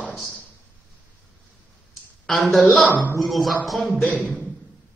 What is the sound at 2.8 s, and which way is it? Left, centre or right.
Speech, left.